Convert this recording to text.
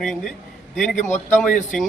జరిగింది. దీనికి మొత్తం ఈ.